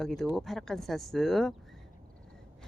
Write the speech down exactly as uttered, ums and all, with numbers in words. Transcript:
여기도 파라칸사스.